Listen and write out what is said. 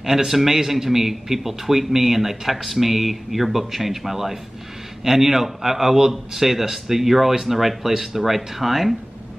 And it's amazing to me, people tweet me and they text me, your book changed my life. And you know, I will say this, that you're always in the right place at the right time.